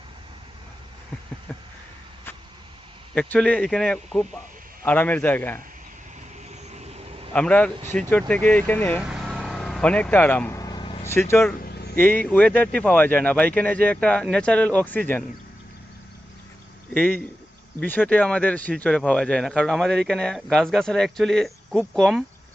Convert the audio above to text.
Actually এখানে খুব আরামের জায়গা। আমরা শিলচর থেকে এখানে অনেকটা আরাম। শিলচর এই ওয়েদারটি পাওয়া যায় না, বা এখানে যে একটা ন্যাচারাল অক্সিজেন, এই বিষয়টি আমাদের শিলচরে পাওয়া যায় না, কারণ আমাদের এখানে গাছগাছালি অ্যাকচুয়ালি খুব কম।